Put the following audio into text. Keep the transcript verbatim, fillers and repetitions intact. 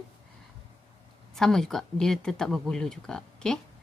Sama juga, dia tetap berbulu juga. Okey.